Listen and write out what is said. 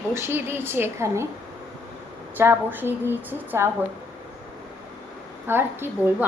বসিয়ে দিয়েছি এখানে চা বসিয়ে দিয়েছি, চা হয়ে আর কি বলবো।